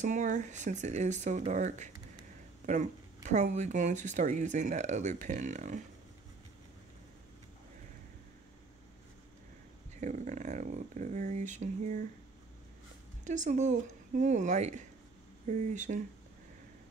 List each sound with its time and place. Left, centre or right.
0.0 s speech: right
9.9 s speech: right
13.2 s speech: right